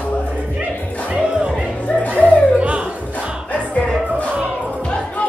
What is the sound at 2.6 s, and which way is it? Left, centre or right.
Music, right.